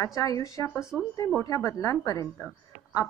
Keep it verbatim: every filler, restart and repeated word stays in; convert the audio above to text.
आयुष्यापासून ते मोठ्या बदलांपर्यंत.